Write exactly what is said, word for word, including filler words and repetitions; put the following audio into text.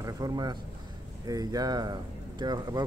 Reformas eh, ya que va.